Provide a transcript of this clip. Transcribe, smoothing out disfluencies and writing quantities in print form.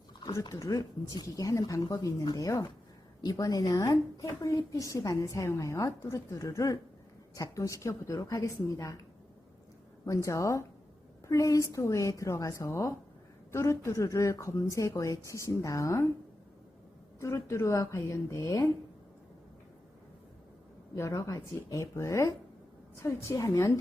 뚜루뚜루를 움직이게 하는 방법이 있는데요. 이번에는 태블릿 PC반을 사용하여 뚜루뚜루를 작동시켜 보도록 하겠습니다. 먼저 플레이스토어에 들어가서 뚜루뚜루를 검색어에 치신 다음 뚜루뚜루와 관련된 여러 가지 앱을 설치하면